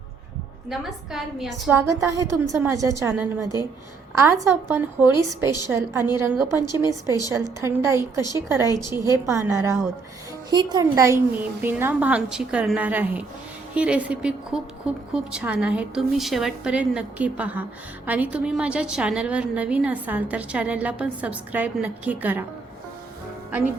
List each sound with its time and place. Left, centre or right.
0.7 s a woman's voice: centre
8.6 s a woman's voice: centre
8.9 s a woman's voice: centre